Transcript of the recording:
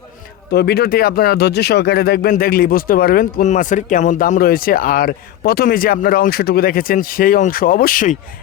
তো ভিডিওটি আপনারা ধৈর্য সহকারে দেখবেন, দেখলেই বুঝতে পারবেন কোন মাছের কেমন দাম রয়েছে। আর প্রথমে যে আপনারা অংশটুকু দেখেছেন সেই অংশ অবশ্যই।